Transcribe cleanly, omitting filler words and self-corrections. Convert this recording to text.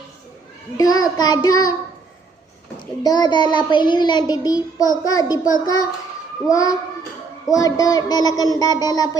ढ का ढ, ड दला पहिली वेलांटी दी, प क दीपक, व व ड डला कंदा डला.